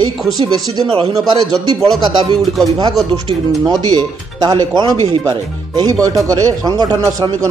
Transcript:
ଏହି ଖୁସି ବେଶୀ ଦିନ ରହିନପାରେ। ଯଦି ବଳକା ଦାବିଗୁଡ଼ିକ ବିଭାଗ ଦୃଷ୍ଟି ନ ଦିଏ, ତାହେଲେ କ'ଣ ବି ହେଇପାରେ। ଏହି ବୈଠକରେ ସଂଗଠନ ଶ୍ରମିକ।